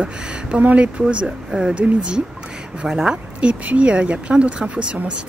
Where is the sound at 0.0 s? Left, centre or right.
Right.